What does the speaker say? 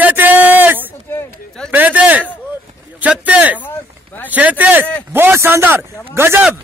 33, 35, 36, 37, बहुत शानदार, गजब।